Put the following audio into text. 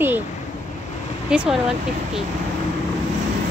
This one, 150.